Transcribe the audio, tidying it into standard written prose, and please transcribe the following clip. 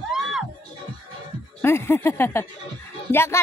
Diyan ka.